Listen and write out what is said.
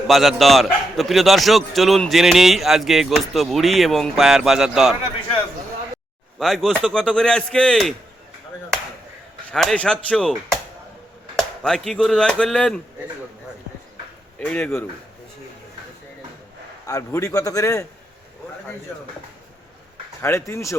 বাজার দর। তো প্রিয় দর্শক, চলুন জেনে নেই আজকে গোস্ত ভুড়ি এবং পায়ার বাজার দর। ভাই, গোস্ত কত করে আজকে? 750। ভাই, কি গরু জয় করলেন? এইড়ে গরু। আর ভুড়ি কত করে? 350।